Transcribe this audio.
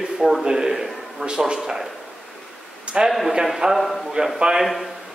For the resource type. And we can find